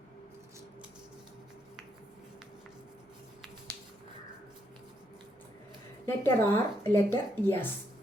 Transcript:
Letter R, letter S.